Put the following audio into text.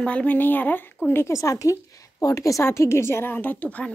संभाल में नहीं आ रहा है, कुंडी के साथ ही पॉट के साथ ही गिर जा रहा आधा तूफान।